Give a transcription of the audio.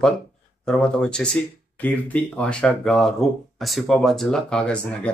తర్వాత వచ్చేసి కీర్తి ఆశ గారు, ఆసిఫాబాద్ జిల్లా కాగజ్ నగర్.